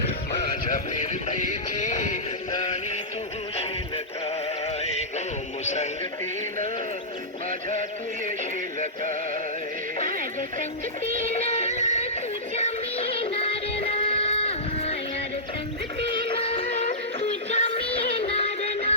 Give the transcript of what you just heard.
माझ्या फिरतीची जाणी तू होशील काय गोमू संगतीनं माझ्या तू येशील काय? आज संगतीला तुझ्या मी येणार नाय, यार संगतीला तुझ्या मी येणार.